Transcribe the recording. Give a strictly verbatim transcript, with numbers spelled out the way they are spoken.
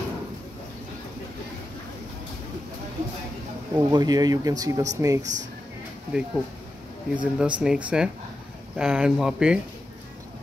Over here you can see the snakes. देखो ये जिंदा स्नेक्स हैं एंड वहाँ पे।